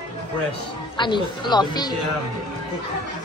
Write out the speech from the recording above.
Fresh. Ani fluffy. Cook.